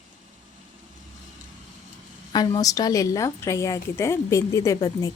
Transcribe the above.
Almost all ಎಲ್ಲ fry ಆಗಿದೆ, ಬೆಂದಿದೆ. ಬದನೆಕಾಯಿ.